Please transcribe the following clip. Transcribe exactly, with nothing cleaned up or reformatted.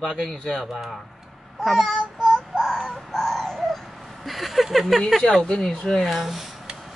爸跟你睡好不好？好吧。我明天下午跟你睡啊。